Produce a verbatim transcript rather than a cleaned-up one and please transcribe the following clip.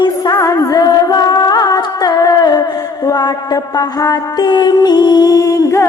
सांजवात वाट पाहते मी ग.